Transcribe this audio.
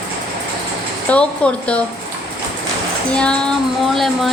Talk കൊടുത്തോ? ഞാൻ മോളെ.